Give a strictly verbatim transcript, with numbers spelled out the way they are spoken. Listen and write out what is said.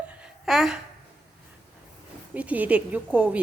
ฮะ วิถีเด็กยุคโควิด